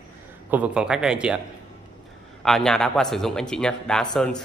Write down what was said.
Khu vực phòng khách đây anh chị ạ. Nhà đã qua sử dụng anh chị nha, đá sơn.